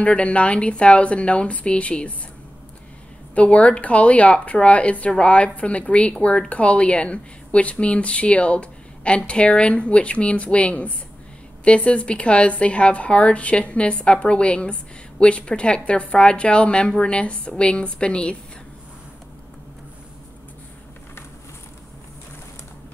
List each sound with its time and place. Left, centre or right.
0.0 s speech: centre
3.3 s speech: left